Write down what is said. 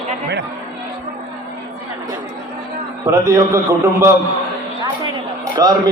ప్రతి ఒక్క కుటుంబం కార్మిక.